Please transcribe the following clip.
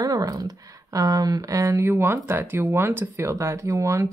Turnaround. And you want that. You want to feel that. You want